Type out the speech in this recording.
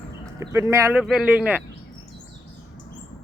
จะเป็นแมวหรือเป็นลิงเนี่ย